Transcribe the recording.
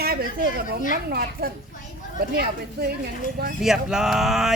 ไปซื้อขนมน้ำนอดซั่น บัดนี้เอาไปซื้ออิหยังรู้บ่ เรียบร้อย